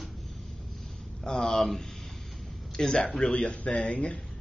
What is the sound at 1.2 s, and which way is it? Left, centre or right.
Speech, centre.